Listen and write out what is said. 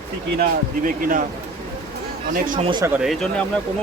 কিনা দিবে কিনা অনেক সমস্যা করে। এই জন্য আমরা কোনো।